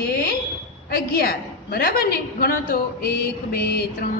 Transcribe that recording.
11, બરાબર ને? ગણો તો 1, 2, 3.